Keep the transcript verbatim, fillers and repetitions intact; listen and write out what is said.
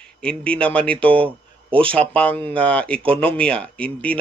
Hindi naman ito usapang uh, ekonomiya, hindi.